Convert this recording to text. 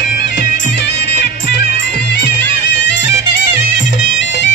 (no speech)